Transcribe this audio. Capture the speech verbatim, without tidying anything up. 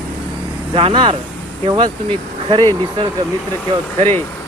जाणार, तेव्हाच तुम्ही खरे निसर्ग मित्र किंवा खरे.